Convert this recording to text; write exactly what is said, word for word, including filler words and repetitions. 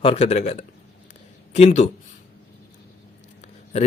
হরকতের কায়দা। কিন্তু।